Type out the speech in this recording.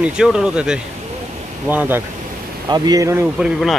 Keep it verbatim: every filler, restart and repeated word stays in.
नीचे होटल होते थे वहाँ तक, अब ये इन्होंने ऊपर भी बना।